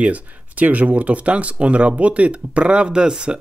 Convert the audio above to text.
В тех же World of Tanks он работает, правда, с